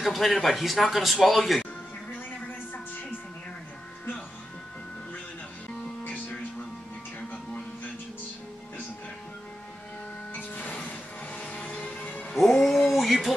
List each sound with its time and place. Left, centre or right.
0.0 s speech: centre
10.3 s music: left
12.6 s a sound: centre